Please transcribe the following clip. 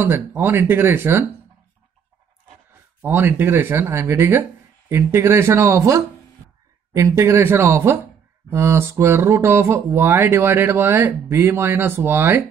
Then on integration I am getting integration of square root of y divided by b minus y.